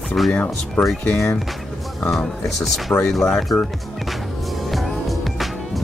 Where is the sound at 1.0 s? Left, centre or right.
Left.